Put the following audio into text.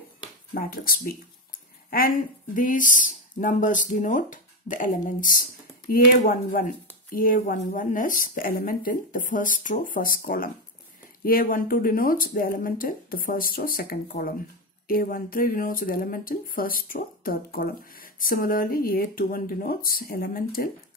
Matrix B. And these numbers denote the elements. A11. A11 is the element in the first row, first column. A12 denotes the element in the first row, second column. A13 denotes the element in first row, third column. Similarly, A21 denotes element in